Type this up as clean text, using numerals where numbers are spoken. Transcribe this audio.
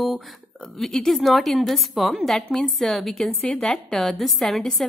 It is not in this form. That means we can say that this 77